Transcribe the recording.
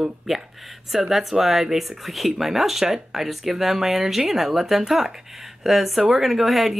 Yeah, so that's why I basically keep my mouth shut. I just give them my energy and I let them talk. So we're going to go ahead.